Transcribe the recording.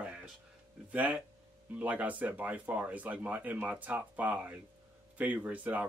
That, like I said, by far is like in my top 5 favorites that I